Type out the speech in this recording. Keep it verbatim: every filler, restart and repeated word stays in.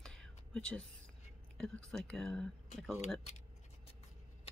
which is, it looks like a like a lip.